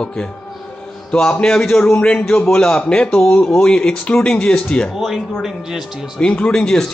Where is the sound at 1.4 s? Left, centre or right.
Centre.